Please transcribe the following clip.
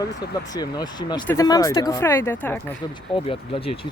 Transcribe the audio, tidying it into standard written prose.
Robisz to dla przyjemności, masz I wtedy mam z tego frajdę, tak. Jak masz robić obiad dla dzieci,